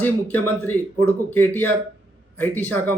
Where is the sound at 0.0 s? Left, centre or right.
Centre.